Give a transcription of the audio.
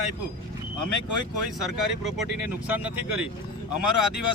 આપ્યું. અમે કોઈ સરકારી પ્રોપર્ટીને નુકસાન નથી કરી. અમારો આદિવાસી.